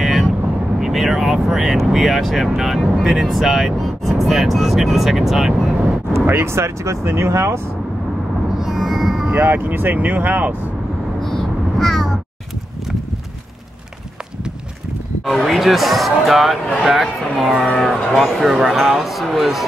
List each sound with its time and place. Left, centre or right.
0.0 s vehicle: centre
0.7 s speech: centre
6.2 s speech: right
6.5 s speech: right
8.5 s music: centre
9.5 s speech: right
11.1 s vehicle: centre
15.2 s speech: centre